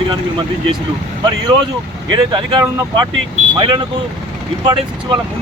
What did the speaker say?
కానీ మీరు మంత్రిని చేసిండ్రు. మరి ఈరోజు ఏదైతే అధికారంలో ఉన్న పార్టీ మహిళలకు ఇంపార్టెన్స్ ఇచ్చి వాళ్ళ ముందు.